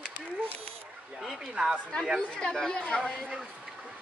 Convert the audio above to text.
Babynasenbären sind das.